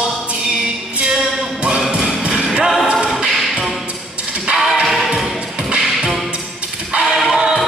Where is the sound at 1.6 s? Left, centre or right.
Centre.